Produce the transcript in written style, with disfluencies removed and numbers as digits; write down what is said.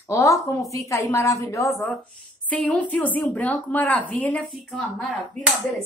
Ó, como fica aí maravilhosa, ó. Sem um fiozinho branco, maravilha. Fica uma maravilha, uma beleza.